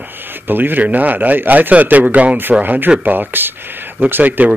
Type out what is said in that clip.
Believe it or not, I thought they were going for $100. Looks like they were